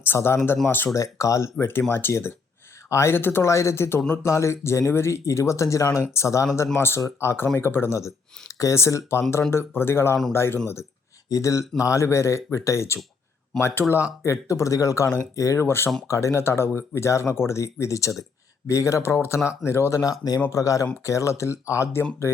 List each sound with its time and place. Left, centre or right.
0.0 s speech: left
0.9 s speech: left
6.7 s speech: left
7.9 s speech: left
11.3 s speech: left
15.6 s speech: left
16.0 s speech: left
20.0 s speech: left